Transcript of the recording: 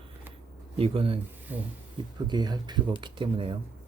이거는 뭐 이쁘게 할 필요가 없기 때문에요.